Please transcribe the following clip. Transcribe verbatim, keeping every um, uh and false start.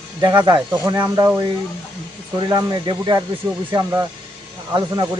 দেখা যায়, তখন আমরা ওই চড়িলাম ডেপুটি আরপিসি অফিসে আমরা আলোচনা করি।